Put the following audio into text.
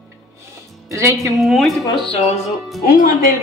Gente, muito gostoso, uma delícia.